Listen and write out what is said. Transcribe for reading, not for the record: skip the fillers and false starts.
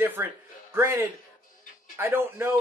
Different. Granted, I don't know.